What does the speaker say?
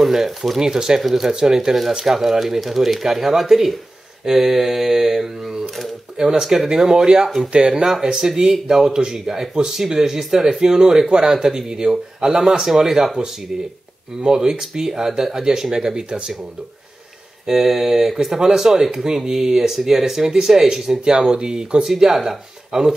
Fornito sempre in dotazione all'interno della scatola l'alimentatore e caricabatterie. È una scheda di memoria interna SD da 8 GB. È possibile registrare fino a un'ora e 40 di video alla massima qualità possibile, in modo XP a 10 megabit al secondo. Questa Panasonic, quindi SDR-S26, ci sentiamo di consigliarla. Ha un